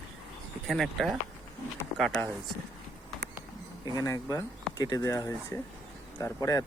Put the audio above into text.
এখানে একটা কাটা হয়েছে, এখানে একবার কেটে দেওয়া হয়েছে, তারপরে।